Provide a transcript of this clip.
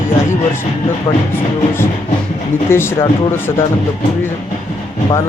याही वर्षी विनोद पाटील सूर्यवंशी, नितेश राठोड, सदानंद पुरी.